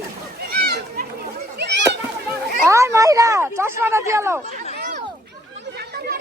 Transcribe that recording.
এই মহিলা, চশমাটা দিয়ে।